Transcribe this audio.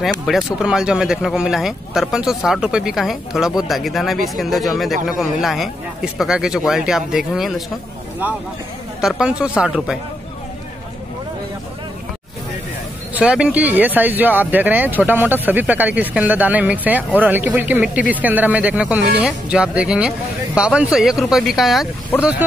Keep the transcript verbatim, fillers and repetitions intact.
बढ़िया सुपर माल जो हमें देखने को मिला है, तिरपन सौ साठ रुपये बिका है। थोड़ा बहुत दागी दाना भी इसके अंदर जो हमें देखने को मिला है। इस प्रकार की जो क्वालिटी आप देखेंगे दोस्तों, तिरपन सौ साठ रुपये। सोयाबीन की ये साइज जो आप देख रहे हैं, छोटा मोटा सभी प्रकार के इसके अंदर दाने मिक्स हैं और हल्की फुल्की मिट्टी भी इसके अंदर हमें देखने को मिली है जो आप देखेंगे। बावन सौ एक रुपये बिका है आज। और दोस्तों।